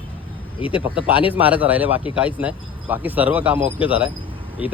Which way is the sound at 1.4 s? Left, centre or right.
Centre.